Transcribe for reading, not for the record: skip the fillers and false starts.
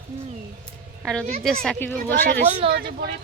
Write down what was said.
আর ওদিক দিয়ে সাকিবও বসে রয়েছে।